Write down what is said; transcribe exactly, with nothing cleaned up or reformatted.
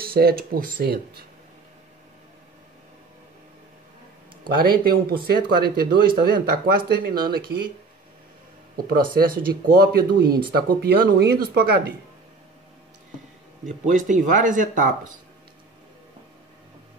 sete por cento. quarenta e um por cento, quarenta e dois por cento, tá vendo? Tá quase terminando aqui o processo de cópia do Windows. Tá copiando o Windows para o H D. Depois tem várias etapas.